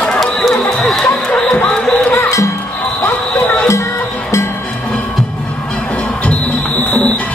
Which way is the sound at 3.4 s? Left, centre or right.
Left.